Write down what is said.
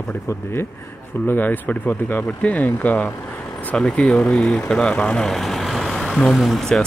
పడిపోద్ది, ఫుల్గా ఐస్ పడిపోద్ది. కాబట్టి ఇంకా చలికి ఎవరు ఇక్కడ రానవారు, నో మూమెంట్ చేస్తారు.